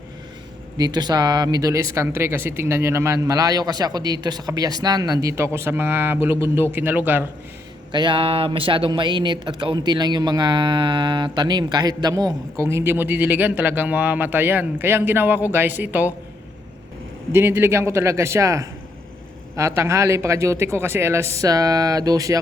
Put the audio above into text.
Dito sa Middle East country kasi tingnan nyo naman, malayo kasi ako dito sa Kabihasnan, nandito ako sa mga bulubundukin na lugar. Kaya masyadong mainit at kaunti lang yung mga tanim, kahit damo. Kung hindi mo didiligan, talagang mamamatayan. Kaya ang ginawa ko guys, ito, dinidiligan ko talaga siya. Tanghali, pagka-duty ko kasi alas 12.